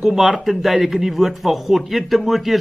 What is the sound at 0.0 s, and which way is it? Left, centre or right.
A woman's voice, centre.